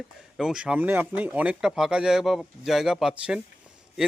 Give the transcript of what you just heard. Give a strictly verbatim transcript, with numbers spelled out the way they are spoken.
এবং সামনে আপনি অনেকটা ফাঁকা জায়গা জায়গা পাচ্ছেন।